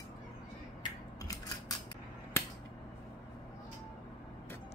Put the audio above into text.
(no speech)